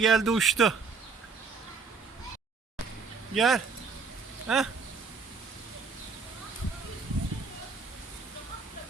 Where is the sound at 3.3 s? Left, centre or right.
Centre.